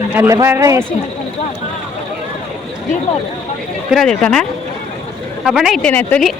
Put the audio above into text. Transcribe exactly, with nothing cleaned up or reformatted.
ಅಲ್ಲ ಬರ್ರ ಪಿರಾದಿರ್ತಾನ ಅಪ್ಪಣ ಇಟ್ಟೇನೆ ತೊಲಿ.